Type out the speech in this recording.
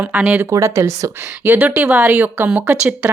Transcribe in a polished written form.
అనేది కూడా తెలుసు. ఎదుటి వారి యొక్క ముఖ చిత్రాన్ని.